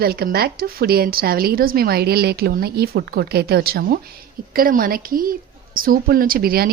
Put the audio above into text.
Welcome back to foodie and travel. ఈరోజు మేము ideal లేక్లో ఉన్న ఈ ఫుడ్ కోర్ట్కి అయితే వచ్చాము. ఇక్కడ మనకి సూపుల నుంచి బిర్యానీ.